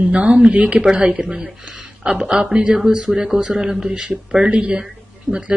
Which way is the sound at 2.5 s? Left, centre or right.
Right.